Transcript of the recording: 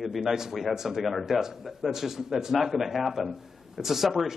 It'd be nice if we had something on our desk. That's not going to happen. It's a separation.